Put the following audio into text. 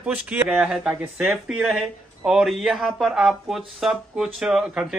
Push किया गया है ताकि सेफ्टी रहे। और यहाँ पर आपको सब कुछ कंटेनर।